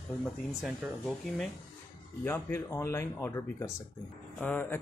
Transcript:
अलमतीन centre अगोकी में, या फिर ऑनलाइन ऑर्डर भी कर सकते हैं।